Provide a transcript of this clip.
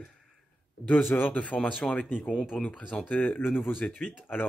2 heures de formation avec Nikon pour nous présenter le nouveau Z8. Alors,